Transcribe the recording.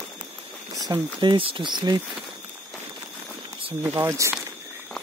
Some place to sleep, some lodge.